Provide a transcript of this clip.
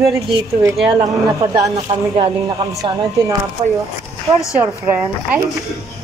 Dito eh, kaya lang napadaan na kami, galing na kami sa ano, tinapay oh. Where's your friend? Ay,